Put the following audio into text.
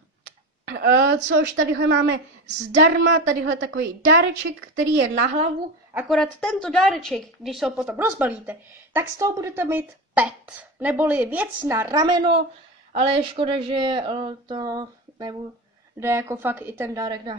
Což tadyhle máme zdarma, tadyhle takový dáreček, který je na hlavu, akorát tento dáreček, když se ho potom rozbalíte, tak z toho budete mít pet, neboli věc na rameno, ale je škoda, že to nebude jako fakt i ten dárek na.